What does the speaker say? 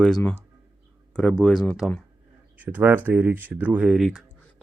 Приблизно там четвертий рік чи другий рік.